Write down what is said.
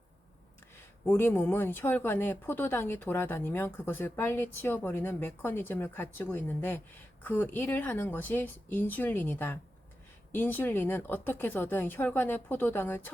우리 몸은 혈관에 포도당이 돌아다니면 그것을 빨리 치워버리는 메커니즘을 갖추고 있는데 그 일을 하는 것이 인슐린이다. 인슐린은 어떻게 해서든 혈관의 포도당을